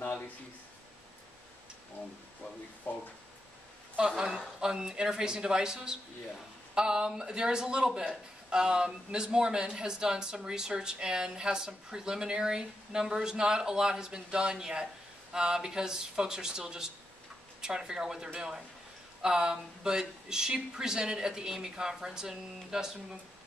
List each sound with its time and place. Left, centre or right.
2.9 s speech: left
4.6 s a man's voice: centre